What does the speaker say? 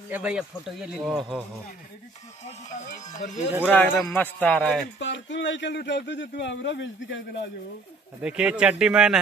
ए भैया फोटो ये ले। ओहो हो, पूरा एकदम मस्त आ रहा है। देखिए चड्डी मैन।